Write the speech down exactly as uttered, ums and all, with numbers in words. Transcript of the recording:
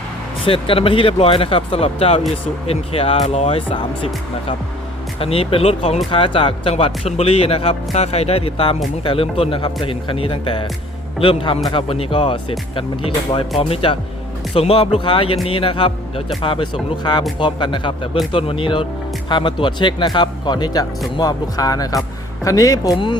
เสร็จกันเป็นที่เรียบร้อยนะครับสำหรับเจ้า Isuzu เอ็น เค อาร์ หนึ่งร้อยสามสิบ นะครับ คันนี้เป็นรถของลูกค้าจากจังหวัดชลบุรีนะครับ ถ้าใครได้ติดตามผมตั้งแต่เริ่มต้นนะครับ จะเห็นคันนี้ตั้งแต่เริ่มทำนะครับ วันนี้ก็เสร็จกันเป็นที่เรียบร้อยพร้อมที่จะส่งมอบลูกค้าเย็นนี้นะครับ เดี๋ยวจะพาไปส่งลูกค้าพร้อมๆกันนะครับ แต่เบื้องต้นวันนี้เราพามาตรวจเช็คนะครับ ก่อนที่จะส่งมอบลูกค้านะครับ คันนี้ผม